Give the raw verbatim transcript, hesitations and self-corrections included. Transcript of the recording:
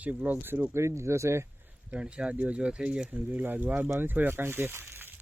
Blog શરૂ કરી દીધો છે. ત્રણ ચાર દિવસ જેવા થઈ ગયા છે. જોઈ લો, આજ વાર બાર નથી, કારણ કે.